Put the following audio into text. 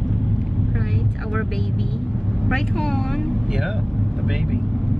Right, our baby. Right, hon? Yeah, the baby.